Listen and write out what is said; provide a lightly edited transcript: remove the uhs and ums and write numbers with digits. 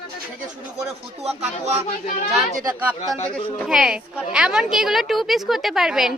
থেকে শুরু করে ফতুয়া, কাতুয়া, যার যেটা কাপ্তান থেকে শুরু করে। হ্যাঁ, এমনকি এগুলো টু পিস করতে পারবেন।